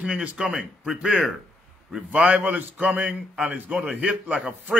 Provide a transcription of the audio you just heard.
Is coming. Prepare. Revival is coming and it's going to hit like a freight.